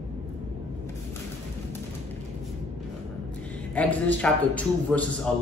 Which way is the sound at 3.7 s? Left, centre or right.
Centre.